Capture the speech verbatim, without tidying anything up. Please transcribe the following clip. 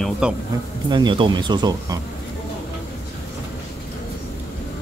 牛丼，应该牛丼没说错啊。